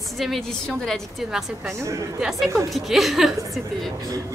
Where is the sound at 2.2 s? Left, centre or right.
Centre.